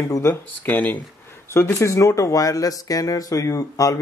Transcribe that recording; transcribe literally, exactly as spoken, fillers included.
Do the scanning. So this is not a wireless scanner, so you always